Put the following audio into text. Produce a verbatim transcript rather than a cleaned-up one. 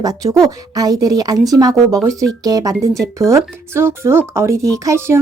맞추고 아이들이 안심하고 먹을 수 있게 만든 제품 쑥쑥 어린이 칼슘.